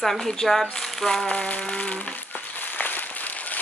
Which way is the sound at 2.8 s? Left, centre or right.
Left.